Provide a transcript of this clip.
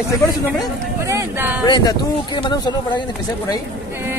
¿Cuál es su nombre? Brenda. Brenda, ¿tú quieres mandar un saludo para alguien especial por ahí?